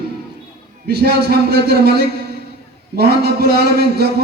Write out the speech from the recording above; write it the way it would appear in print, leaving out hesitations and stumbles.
বিশাল সাম্রাজ্যের মালিক মহান রব্বুল আলামিন যখন।